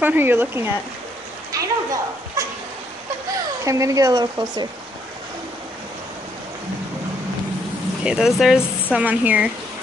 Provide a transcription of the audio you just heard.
What are you looking at? I don't know. Okay, I'm going to get a little closer. Okay, there's someone here.